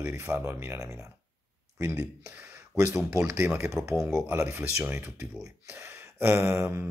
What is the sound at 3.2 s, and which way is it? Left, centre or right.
Speech, centre.